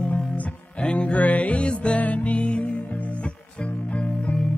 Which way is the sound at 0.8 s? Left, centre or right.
Left.